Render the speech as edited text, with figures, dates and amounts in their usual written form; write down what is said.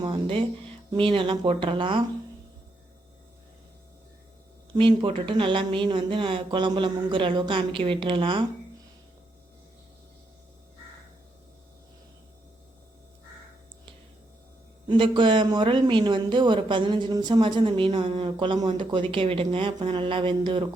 வந்து மீனெல்லாம் போட்டுடலாம். மீன் போட்டுட்டு நல்லா மீன் வந்து குழம்புல முங்குற அளவுக்கு அமுக்கி விட்டுறலாம். இந்த முரல் மீன் வந்து ஒரு 15 நிமிஷமாச்சும் அந்த மீனை குழம்பு வந்து கொதிக்க விடுங்க. அப்போ தான் நல்லா வெந்து இருக்கும்.